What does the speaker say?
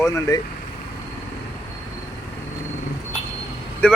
പോകുന്നുണ്ട്. ഇത്.